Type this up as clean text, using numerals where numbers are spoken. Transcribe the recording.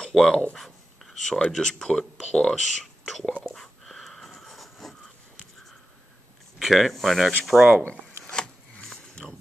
12. So I just put plus 12. Okay, my next problem.